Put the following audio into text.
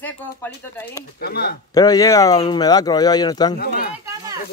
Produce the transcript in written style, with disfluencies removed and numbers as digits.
Secos los palitos de ahí. Pero llega humedad, creo yo, ahí no están.